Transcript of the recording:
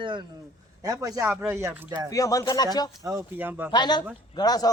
હે પછી આપણે યાર બુડા. પીવા બંધ કરી નાખશો? હવે પીવા બંધ. ફાઇનલ ઘણા.